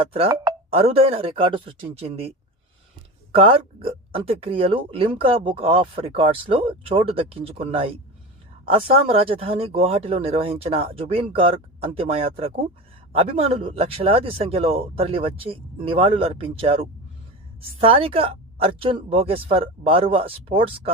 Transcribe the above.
యాత్ర అరుదైన రికార్డు సృష్టించింది. గార్గ్ అంత్యక్రియలు లిమ్కా బుక్ ఆఫ్ రికార్డ్స్లో చోటు దక్కించుకున్నాయి. అస్సాం రాజధాని గౌహతిలో నిర్వహించిన జుబీన్ గార్గ్ అంతిమయాత్రకు అభిమానులు లక్షలాది సంఖ్యలో తరలివచ్చి నివాళులర్పించారు. స్థానిక అర్జున్ భోగేశ్వర్ బారువా స్పోర్ట్స్.